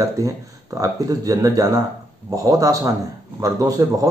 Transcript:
रखते हैं, तो आपके लिए जन्नत जाना बहुत आसान है, मर्दों से बहुत।